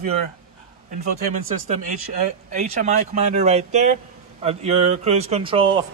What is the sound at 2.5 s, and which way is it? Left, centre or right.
A man's voice, right.